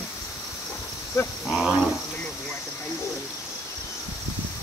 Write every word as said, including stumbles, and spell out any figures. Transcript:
Muwacha nama muwacha bayi.